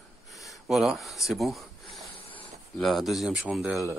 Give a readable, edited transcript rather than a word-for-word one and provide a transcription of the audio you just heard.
Voilà, c'est bon. La deuxième chandelle.